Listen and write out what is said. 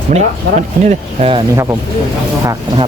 มานี่ มานี่เลย เออ นี่ครับผม ผักนะครับ